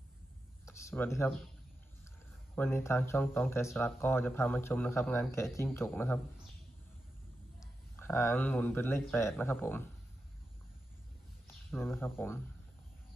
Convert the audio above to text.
สวัสดีครับ วันนี้ทางช่องตองแกะสลักก็จะพามาชมนะครับ งานแกะจิ้งจกนะครับ หางหมุนเป็นเลข8นะครับผม นี่นะครับผม